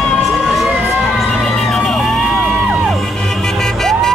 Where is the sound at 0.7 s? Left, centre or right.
Right.